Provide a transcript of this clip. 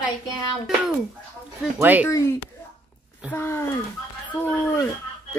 Đây không? 2, 53, 5, 4.